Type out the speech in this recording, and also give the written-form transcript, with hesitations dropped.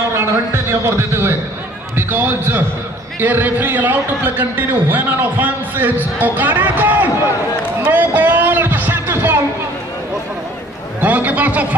और advantage यहाँ पर देते हुए, because a referee allowed to play continue when an offense is occurred. Goal! No goal at the safety fall. Goalkeeper.